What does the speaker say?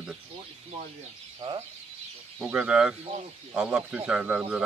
O İsmailiyə. Bu qədər. Allah bütün şəhidlərimizə.